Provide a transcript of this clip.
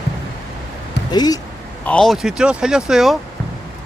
에이, 아우, 됐죠? 살렸어요.